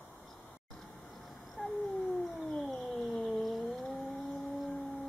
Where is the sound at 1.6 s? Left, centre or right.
Centre.